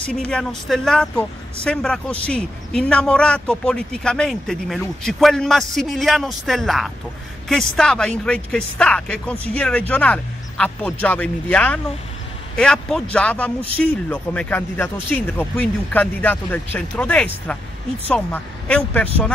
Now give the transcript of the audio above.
Massimiliano Stellato sembra così innamorato politicamente di Melucci, quel Massimiliano Stellato che è consigliere regionale, appoggiava Emiliano e appoggiava Musillo come candidato sindaco, quindi un candidato del centrodestra. Insomma, è un personaggio.